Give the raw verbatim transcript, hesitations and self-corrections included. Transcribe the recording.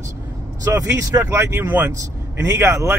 So if he struck lightning once and he got lucky,